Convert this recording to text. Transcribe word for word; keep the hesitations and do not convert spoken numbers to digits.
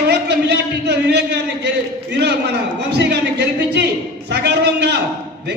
ఓట్ల మెజార్టీతో వివేక్ గారిని గె- వినో- మన వంశీ గారిని గెలిపించి సగర్వంగా.